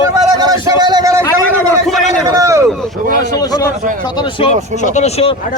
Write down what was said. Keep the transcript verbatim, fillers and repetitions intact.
সতেরোশো সতেরোশো।